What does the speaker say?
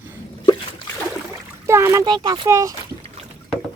তো আমাদের কাছে।